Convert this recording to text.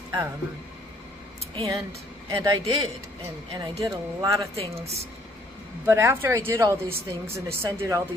And I did, and I did a lot of things. But after I did all these things and ascended all these